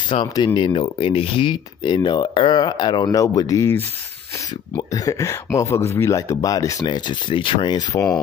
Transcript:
Something in the heat, in the air, I don't know, but these motherfuckers be like the body snatchers. They transform.